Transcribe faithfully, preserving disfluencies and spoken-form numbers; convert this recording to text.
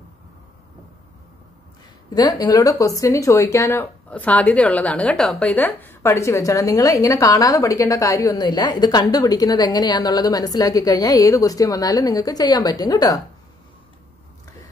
ഇത് നിങ്ങളോട് ക്വസ്റ്റ്യന് ചോദിക്കാൻ സാധ്യതയുള്ളതാണ് കേട്ടോ. അപ്പൊ ഇത് പഠിച്ചു വെച്ചോണം. നിങ്ങൾ ഇങ്ങനെ കാണാതെ പഠിക്കേണ്ട കാര്യമൊന്നുമില്ല. ഇത് കണ്ടുപിടിക്കുന്നത് എങ്ങനെയാന്നുള്ളത് മനസ്സിലാക്കി കഴിഞ്ഞാൽ ഏത് ക്വസ്റ്റ്യൻ വന്നാലും നിങ്ങൾക്ക് ചെയ്യാൻ പറ്റും കേട്ടോ.